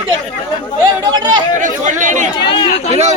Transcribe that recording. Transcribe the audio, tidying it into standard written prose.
ए, video काढ रे.